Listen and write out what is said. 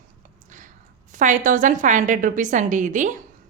5500 rupees అండి ఇది.